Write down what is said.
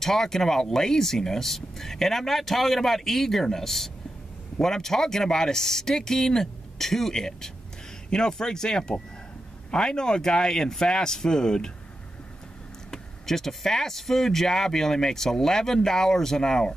Talking about laziness, and I'm not talking about eagerness. What I'm talking about is sticking to it. You know, for example, I know a guy in fast food, just a fast food job, he only makes $11 an hour.